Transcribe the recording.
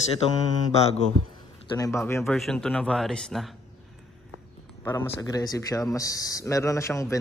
Itong bago. Ito na yung bago, yung version 2 na Varis na. Para mas aggressive siya, mas meron na siyang vent.